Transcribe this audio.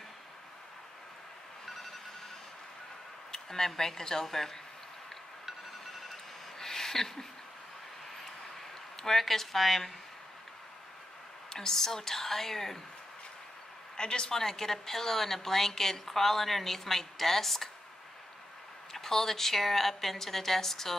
And my break is over. Work is fine. I'm so tired. I just want to get a pillow and a blanket, crawl underneath my desk, pull the chair up into the desk so